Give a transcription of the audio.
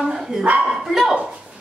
Hedder blå.